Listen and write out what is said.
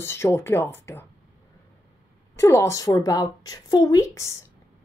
Shortly after, to last for about 4 weeks.